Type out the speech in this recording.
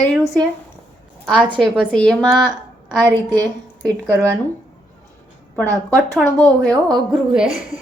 કર્યું છે. આ છે, પછી એમાં આ રીતે ફિટ કરવાનું. પણ આ કઠણ બહુ હે હો, અઘરું હે.